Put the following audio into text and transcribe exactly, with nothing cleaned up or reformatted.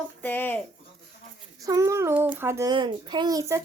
때 선물로 받은 팽이 세트.